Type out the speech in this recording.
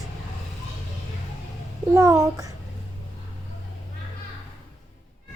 Lock.